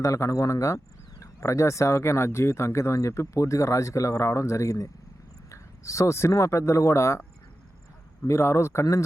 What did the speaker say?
అనుగుణంగా ప్రజాసేవకే నా జీవితం అంకితం అని చెప్పి పూర్తిగా రాజకీయాల్లోకి రావడం జరిగింది. సో సినిమా పెద్దలు కూడా మీరు ఆ రోజు ఖండించ.